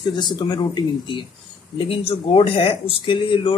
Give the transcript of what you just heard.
वजह से तुम्हें रोटी मिलती है। लेकिन जो गॉड है उसके लिए।